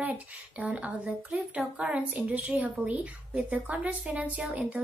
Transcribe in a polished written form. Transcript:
Down of the cryptocurrency industry heavily, with the country's financial